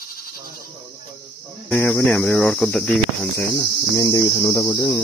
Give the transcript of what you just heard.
यहाँ पनि हाम्रो एउटा अर्को देवी थान छ हैन, मेन देवी थान उतापट्टि।